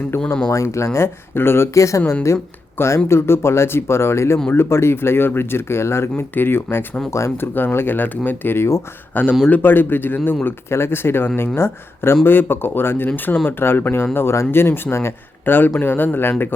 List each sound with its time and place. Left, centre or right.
0.1 s speech: left
0.9 s speech: left
9.2 s speech: left